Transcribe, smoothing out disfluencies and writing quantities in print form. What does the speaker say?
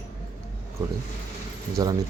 করে। যারা নিতে।